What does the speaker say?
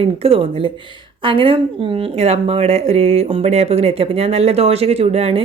എനിക്ക് തോന്നൽ. അങ്ങനെ ഇത് അമ്മ അവിടെ ഒരു 9 മണിയായപ്പോൾ ഇങ്ങനെ എത്തി. അപ്പോൾ ഞാൻ നല്ല ദോശയൊക്കെ ചൂടാണ്.